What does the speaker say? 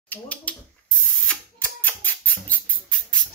Суох.